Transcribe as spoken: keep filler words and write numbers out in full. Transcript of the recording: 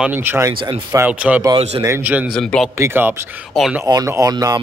Timing chains and failed turbos and engines and block pickups on on on um.